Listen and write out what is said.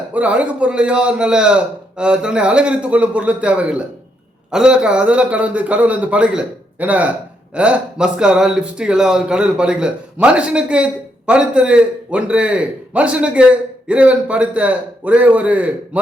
ஒரு அழகு பொருளையோ நல்ல தன்னை அலங்கரித்துக் கொள்ளும் பொருளோ தேவையில்லை. அதெல்லாம் கடவுள் வந்து படைக்கல. ஏன்னா மஸ்காரா, லிப்ஸ்டிக் எல்லாம் கடவுள் படைக்கல. மனுஷனுக்கு படைத்தது ஒன்றே. மனுஷனுக்கு இறைவன் படைத்த ஒரே ஒரு